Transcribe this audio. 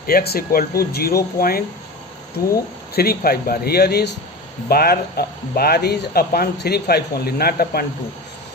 X equal to 0.235 bar. Here is bar is upon 35 only, not upon 2.